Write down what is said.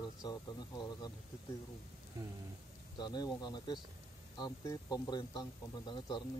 Jawa Tengah ora kan ditiru. Jane wong kana ki anti pemerintah, pemerintahnya carane.